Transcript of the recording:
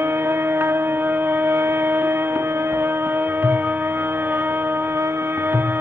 (no speech)